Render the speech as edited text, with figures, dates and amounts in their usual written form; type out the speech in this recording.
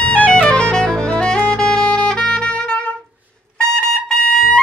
(no speech)